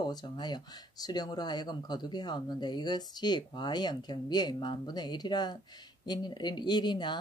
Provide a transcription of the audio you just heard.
정하여 수령으로 하여금 거두게 하옵는데 이것이 과연 경비의 만분의 1이나.